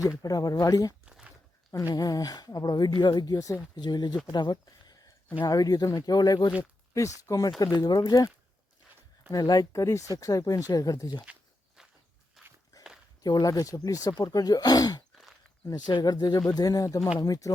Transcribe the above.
ફટાફટ વાળીએ અને આપણો વિડીયો આવી ગયો છે, જોઈ લેજો ફટાફટ. અને આ વિડીયો તમને કેવો લાગ્યો છે, પ્લીઝ કોમેન્ટ કરી દેજો, બરાબર છે? અને લાઈક કરી, સબસ્ક્રાઈબ કરીને શેર કરી દેજો. કેવો લાગે છે, પ્લીઝ સપોર્ટ કરજો અને શેર કરી દેજો બધાને, તમારા મિત્રો.